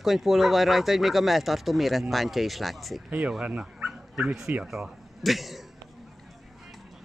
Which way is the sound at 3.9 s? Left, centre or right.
Centre.